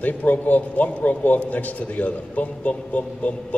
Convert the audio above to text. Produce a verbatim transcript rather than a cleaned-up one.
They broke off, one broke off next to the other. Boom, boom, boom, boom, boom.